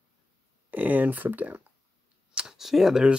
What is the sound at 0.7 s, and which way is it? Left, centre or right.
Speech, right.